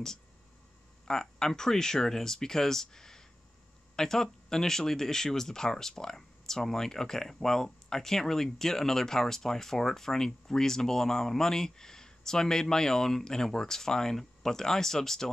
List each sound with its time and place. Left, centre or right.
1.0 s speech: centre